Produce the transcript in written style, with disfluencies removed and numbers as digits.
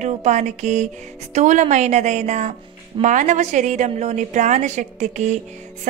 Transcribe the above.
రూపానికి స్థూలమైనదైన మానవ శరీరంలోని ప్రాణశక్తికి.